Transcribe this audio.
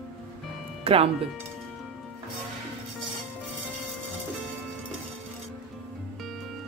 கிராம்பு.